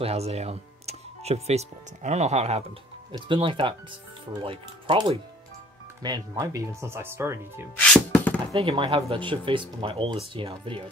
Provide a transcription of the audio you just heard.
Has a chip faceplate. I don't know how it happened. It's been like that for like probably, man, it might be even since I started YouTube. I think it might have that chip faceplate my oldest, you know, video.